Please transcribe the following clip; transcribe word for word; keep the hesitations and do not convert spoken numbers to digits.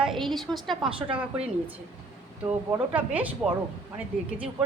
এই ইলিশ মাছটা পাঁচশো টাকা করে নিয়েছে। তো বড়টা বেশ বড়, মানে দেড় কেজির উপর।